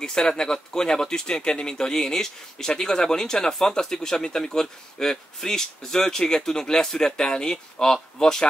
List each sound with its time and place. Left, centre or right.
0.0 s speech: centre